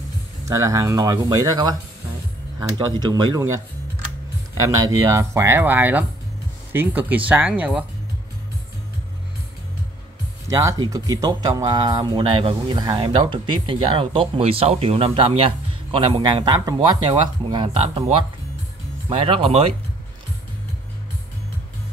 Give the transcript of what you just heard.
Đây là hàng nòi của Mỹ đó các bác. Đấy, hàng cho thị trường Mỹ luôn nha. Em này thì khỏe và hay lắm, tiếng cực kỳ sáng nha các bác. Giá thì cực kỳ tốt trong mùa này và cũng như là hàng em đấu trực tiếp nên giá rất tốt, 16 triệu 500 nha. Con này 1800W nha các bác, 1800W. Máy rất là mới.